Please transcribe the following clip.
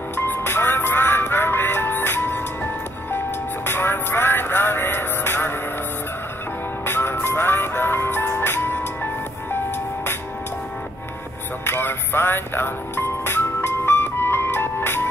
So go and find purpose. So go and find honest, honest. Go and find honest. So go and find honest.